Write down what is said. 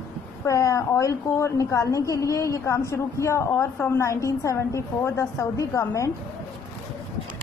Oil को निकालने के लिए ये काम शुरू किया और from 1974 the Saudi government।